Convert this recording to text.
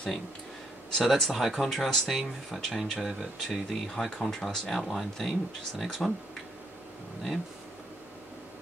Theme. So that's the high contrast theme. If I change over to the high contrast outline theme, which is the next one, on there.